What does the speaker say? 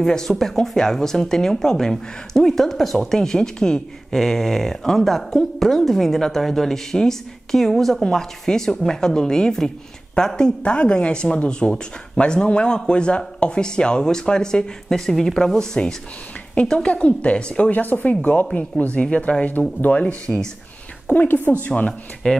É super confiável, você não tem nenhum problema. No entanto, pessoal, tem gente que anda comprando e vendendo através do OLX, que usa como artifício o Mercado Livre para tentar ganhar em cima dos outros, mas não é uma coisa oficial. Eu vou esclarecer nesse vídeo para vocês. Então, o que acontece? Eu já sofri golpe, inclusive, através do OLX. Como é que funciona?